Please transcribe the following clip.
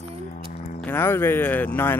And I would rate it a 9